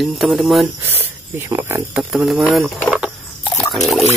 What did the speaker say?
Teman-teman. Wih, mantap teman-teman. Nah, kali ini.